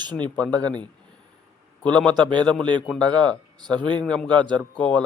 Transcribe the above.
కృష్ణుని పండగని కులమత భేదము లేకుండా సర్వీయంగా జరుపుకోవాలి.